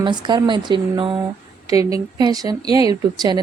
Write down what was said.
नमस्कार मैत्रिणींनो, trending fashion या यूट्यूब चॅनल.